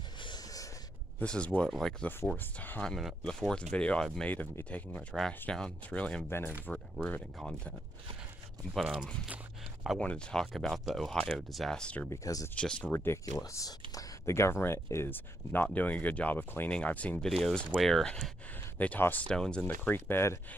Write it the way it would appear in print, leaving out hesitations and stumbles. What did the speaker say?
This is what, like, the fourth time, in the fourth video I've made of me taking my trash down. It's really inventive, riveting content. But I wanted to talk about the Ohio disaster because it's just ridiculous. The government is not doing a good job of cleaning. I've seen videos where they toss stones in the creek bed.